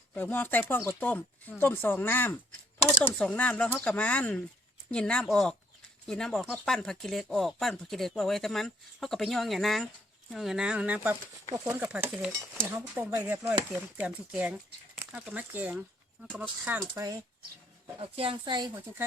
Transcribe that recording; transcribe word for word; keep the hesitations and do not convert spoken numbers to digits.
ไปหม้อใส่พร้อมกับต้ม ต้มสองน้ำพอต้มสองน้ำแล้วเขาก็มายินน้ำออกยินน้ำออกเขาปั้นผักกิเหล็กออกปั้นผักกิเหล็กไว้แต่มันเขาก็ไปย่องอย่านางย่องอย่านางนางปั๊บพวกคนกับผักกิเหล็กที่เขาต้มไว้เรียบร้อยเตรียมเตรียมที่แกงเขาก็มาแกงเขาก็มาข้างไฟ เอาแกงใส่หัวจิงไค